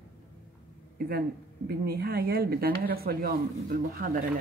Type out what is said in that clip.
إذا بالنهاية اللي بدنا نعرفه اليوم بالمحاضرة.